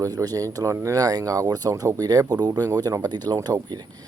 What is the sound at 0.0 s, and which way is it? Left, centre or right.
Speech, right.